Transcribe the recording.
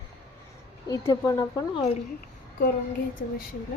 इथे पण आपण ऑइल करून घ्यायचं मशीनला.